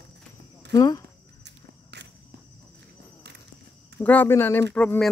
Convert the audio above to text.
No? Grabe na an improvement.